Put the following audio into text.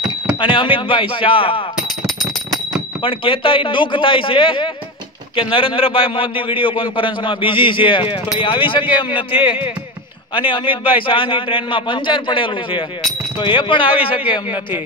અને અમિતભાઈ શાહ. પણ કહેતા એ દુઃખ થાય છે કે નરેન્દ્રભાઈ મોદી વિડીયો કોન્ફરન્સમાં બીજી છે તો એ આવી શકે એમ નથી, અને અમિતભાઈ શાહની ટ્રેનમાં પંચર પડેલું છે તો એ પણ આવી શકે એમ નથી.